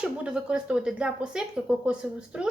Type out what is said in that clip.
Буду використовувати для посипки кокосову стружку.